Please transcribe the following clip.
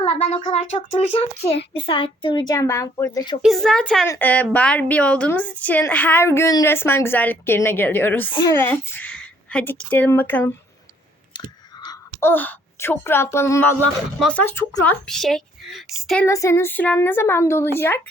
Valla ben o kadar çok duracağım ki. Bir saat duracağım ben burada çok. Biz zaten Barbie olduğumuz için her gün resmen güzellik yerine geliyoruz. Evet. Hadi gidelim bakalım. Oh, çok rahatladım valla. Masaj çok rahat bir şey. Stella, senin süren ne zaman dolacak?